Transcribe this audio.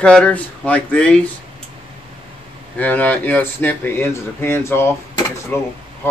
Cutters like these, and you know, snip the ends of the pins off. It's a little hard.